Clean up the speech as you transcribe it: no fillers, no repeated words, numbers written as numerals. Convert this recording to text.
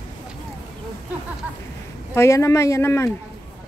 O, yan naman, yan naman.